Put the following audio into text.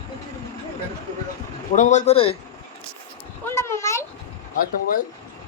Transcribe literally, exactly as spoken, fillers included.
ওটা মোবাইল করে। কোনটা মোবাইল? আরেকটা মোবাইল।